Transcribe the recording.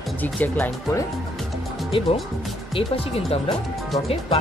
Zigzag line করে, এবং এই পাশে কিন্তু আমরা বকের পা।